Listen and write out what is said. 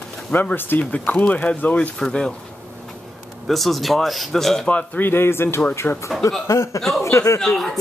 Remember, Steve, the cooler heads always prevail. This was bought 3 days into our trip. No, it was not.